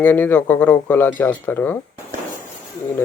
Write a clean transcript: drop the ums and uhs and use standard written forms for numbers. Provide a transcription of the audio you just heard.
అనేది ఒక్కొక్కరు ఒక్కోలా చేస్తారు.